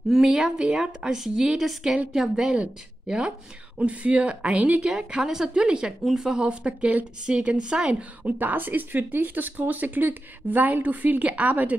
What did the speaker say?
Mehr wert als jedes Geld der Welt, ja? Und für einige kann es natürlich ein unverhoffter Geldsegen sein. Und das ist für dich das große Glück, weil du viel gearbeitet